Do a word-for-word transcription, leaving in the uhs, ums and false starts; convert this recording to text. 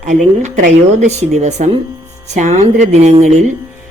അല്ലെങ്കിൽ ത്രയോദശി ദിവസം ചാന്ദ്രദിനങ്ങളിൽ.